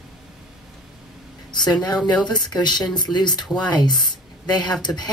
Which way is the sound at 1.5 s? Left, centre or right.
Left.